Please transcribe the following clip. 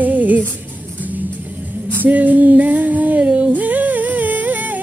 Tonight away.